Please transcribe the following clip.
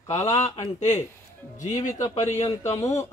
కళ అంటే జీవిత పర్యంతము.